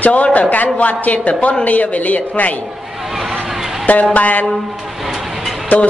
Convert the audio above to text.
ចូលទៅកាន់វត្តចេតពុននាវេលាថ្ងៃទៅបានទ